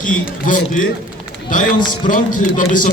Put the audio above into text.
Wody, dając prąd do wysokości.